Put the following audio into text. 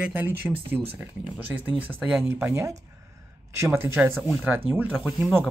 Наличием стилуса, как минимум. Потому что если ты не в состоянии понять, чем отличается ультра от не ультра, хоть немного.